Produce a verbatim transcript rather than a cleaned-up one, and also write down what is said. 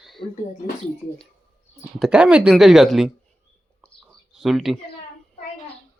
उलटी घातली, सुलटी घातली. तर काय माहिती कशी घातली सुलटी.